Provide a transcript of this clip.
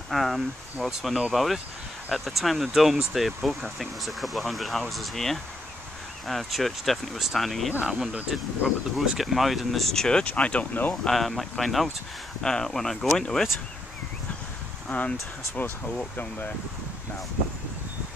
What else do I know about it? At the time of the Domesday Book, I think there's a couple of hundred houses here. Church definitely was standing here. I wonder, did Robert the Bruce get married in this church? I don't know. I might find out when I go into it. And I suppose I'll walk down there now.